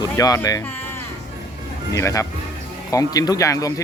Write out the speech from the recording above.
สุดยอดเลย นี่แหละครับ ของกินทุกอย่างรวมที่